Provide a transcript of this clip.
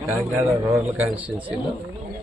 Kakinada rural కాన్స్టిట్యున్సీలో.